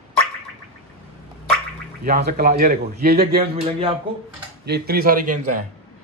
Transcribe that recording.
यहाँ से ये देखो, ये जो गेम्स मिलेंगी आपको, ये इतनी सारी गेम्स हैं।